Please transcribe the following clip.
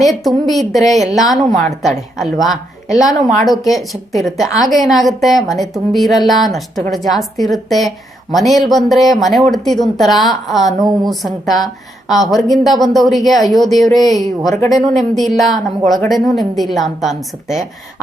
ತುಂಬಿ ಇದ್ದರೆ ಎಲ್ಲಾನು ಮಾಡ್ತಾಳೆ ಅಲ್ವಾ? ಎಲ್ಲಾನು ಮಾಡೋಕ್ಕೆ ಶಕ್ತಿ ಇರುತ್ತೆ. ಆಗ ಏನಾಗುತ್ತೆ, ಮನೆ ತುಂಬಿ ಇರಲ್ಲ, ನಷ್ಟಗಳು ಜಾಸ್ತಿ ಇರುತ್ತೆ. ಮನೆಯಲ್ಲಿ ಬಂದರೆ ಮನೆ ಒಡ್ತಿದ್ದೊಂಥರ ನೋವು, ಸಂಕಟ. ಹೊರಗಿಂದ ಬಂದವರಿಗೆ ಅಯ್ಯೋ ದೇವರೇ, ಹೊರಗಡೆನೂ ನೆಮ್ಮದಿ ಇಲ್ಲ, ನಮ್ಗೆ ಒಳಗಡೆನೂ ನೆಮ್ಮದಿ ಇಲ್ಲ ಅಂತ ಅನಿಸುತ್ತೆ.